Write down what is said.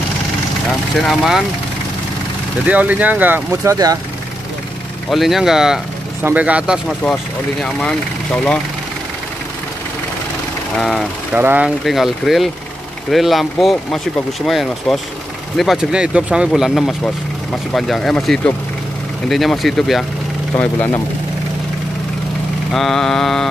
Ya, mesin aman. Jadi olinya nggak muncrat ya. Olinya nggak sampai ke atas Mas Bos. Olinya aman, insya Allah. Nah, sekarang tinggal grill. Grill lampu masih bagus semua ya Mas Bos. Ini pajaknya hidup sampai bulan 6 Mas Bos. Masih panjang, masih hidup. Intinya masih hidup ya sampai bulan 6.